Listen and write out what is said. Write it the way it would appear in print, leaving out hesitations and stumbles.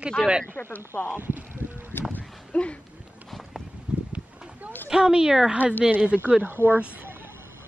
Could do it. Trip and fall. Tell me your husband is a good horse.